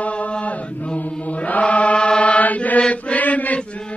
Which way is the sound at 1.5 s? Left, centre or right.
Left.